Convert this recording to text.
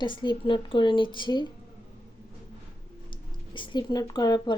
একটা slip not করে নিচ্ছি। স্লিপ not করার পরে।